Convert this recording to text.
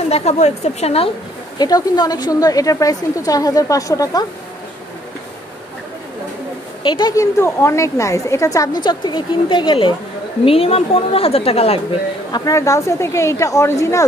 দেখাবো এক্সেপশনাল, এটাও কিন্তু অনেক সুন্দর। এটার প্রাইস কিন্তু 4500 টাকা। এটা কিন্তু অনেক নাইস। এটা চাঁদনি চক থেকে কিনতে গেলে মিনিমাম 15,000 টাকা লাগবে। আপনারা গাউসিয়া থেকে এটা অরিজিনাল।